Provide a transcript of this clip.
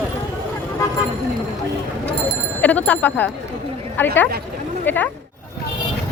এটা তো তালপাখা। আর এটা এটা?